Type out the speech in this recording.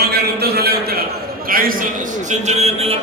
रद्द झाल्या होत्या, काही सिंचन योजनेला.